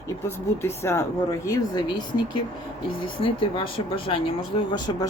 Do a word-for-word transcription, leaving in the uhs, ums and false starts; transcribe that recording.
І позбутися ворогів, завісників і здійснити ваше бажання. Можливо, ваше бажання.